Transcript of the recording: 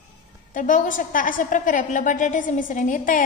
तर बघू शकता अशा प्रकारे आपलं बटाट्याचं मिश्रण हे तयार.